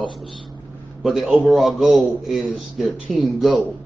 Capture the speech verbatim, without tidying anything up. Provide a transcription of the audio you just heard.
But the overall goal is their team goal.